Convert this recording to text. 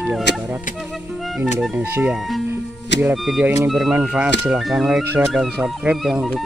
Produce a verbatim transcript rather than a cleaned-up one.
Jawa Barat, Indonesia. Bila video ini bermanfaat, silahkan like, share, dan subscribe. Jangan lupa.